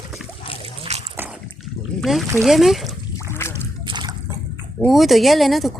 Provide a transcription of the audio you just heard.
นะตัวใหญ่ไหม อุ้ยตัวใหญ่เลยนะทุกคน